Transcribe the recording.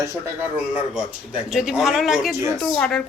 250 টাকার ওড়নার গজ দেখেন, যদি ভালো লাগে দ্রুত অর্ডার।